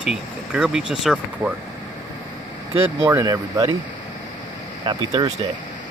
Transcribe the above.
Imperial Beach and Surf Report. Good morning, everybody. Happy Thursday.